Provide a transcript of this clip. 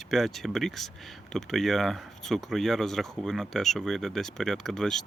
5 брікс, тобто я в цукру я розраховую на те, що вийде десь порядка.